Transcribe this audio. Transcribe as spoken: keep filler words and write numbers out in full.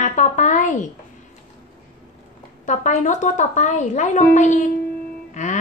ต่อไป ต่อไปโน้ตตัวต่อไปไล่ลงไปอีก อ่า